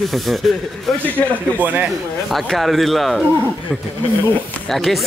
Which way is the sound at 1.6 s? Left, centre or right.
Right.